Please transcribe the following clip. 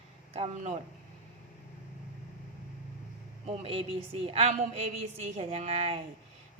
กำหนด มุม ABC มุม ABC เขียนยังไง?